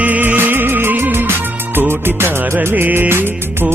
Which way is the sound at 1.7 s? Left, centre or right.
Right.